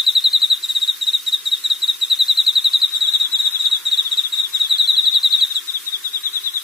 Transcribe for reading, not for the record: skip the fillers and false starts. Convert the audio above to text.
(no speech)